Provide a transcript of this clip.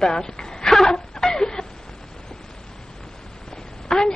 About. I'm